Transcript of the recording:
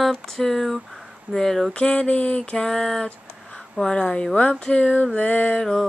Up to, little kitty cat? What are you up to, little?